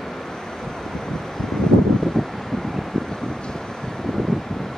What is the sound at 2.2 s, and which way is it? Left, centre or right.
Wind, centre.